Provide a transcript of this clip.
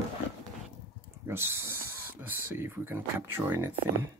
Just let's see if we can capture anything.